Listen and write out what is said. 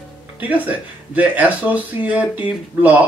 ঠিক আছে, যে অ্যাসোসিয়েটিভ ল।